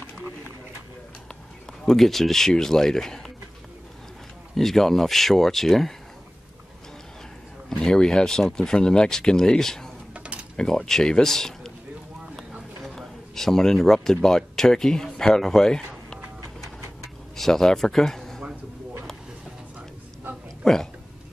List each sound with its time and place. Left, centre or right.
1.9 s speech: centre
4.6 s speech: centre
7.7 s speech: centre
10.1 s a sound: right
10.9 s speech: centre
12.8 s speech: centre
17.4 s a man's voice: centre
20.6 s speech: centre